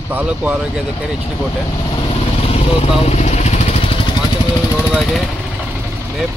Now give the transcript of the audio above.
ತಾಲೂಕು ಆರೋಗ್ಯಾಧಿಕಾರಿ, ಎಚ್.ಡಿ. ಕೋಟೆ. ಸೊ ತಾವು ಮಾಧ್ಯಮದಲ್ಲಿ ನೋಡಿದಾಗೆ ಮೇ.